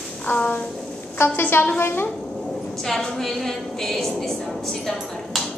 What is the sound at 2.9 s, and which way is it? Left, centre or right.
A woman's voice, centre.